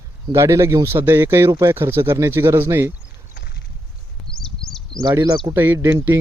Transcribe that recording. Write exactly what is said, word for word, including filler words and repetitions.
गाडीला घेऊन सध्या एकही रुपया खर्च करण्याची गरज नाही. गाडीला कुठेही डेंटिंग.